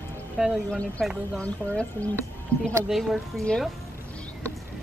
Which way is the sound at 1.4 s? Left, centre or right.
Left.